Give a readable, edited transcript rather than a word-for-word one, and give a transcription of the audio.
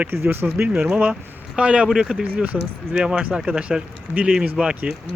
İzliyorsunuz bilmiyorum ama hala buraya kadar izliyorsanız, izleyen varsa arkadaşlar, dileğimiz baki.